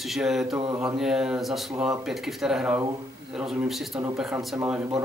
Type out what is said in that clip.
Že je to hlavně zásluha pětky, v které hraju. Rozumím si s Tondou Pechancem, máme výbornou.